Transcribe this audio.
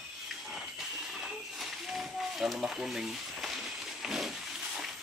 Dan lemah kuning.